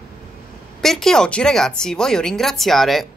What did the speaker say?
Perché oggi, ragazzi, voglio ringraziare